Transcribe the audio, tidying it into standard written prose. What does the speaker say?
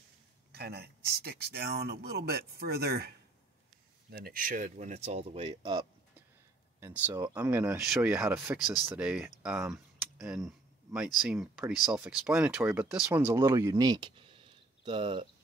Kind of sticks down a little bit further than it should when it's all the way up. And so I'm going to show you how to fix this today, and might seem pretty self-explanatory, but this one's a little unique. The